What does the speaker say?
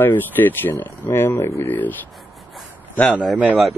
Even stitch in it. Man, maybe it is. I don't know, it might be.